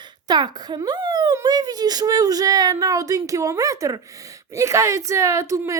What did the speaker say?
Так, ну, ми відійшли вже на 1 кілометр. Мені кажеться, тут ми.